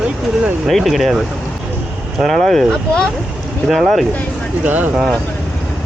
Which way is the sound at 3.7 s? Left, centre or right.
Centre.